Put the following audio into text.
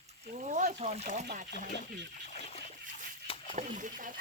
โอ้ยช้อน2 บาทสิหามันถือ